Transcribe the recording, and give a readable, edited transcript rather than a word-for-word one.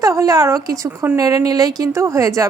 তাহলে আরও কিছুক্ষণ নেড়ে নিলেই কিন্তু হয়ে যাবে।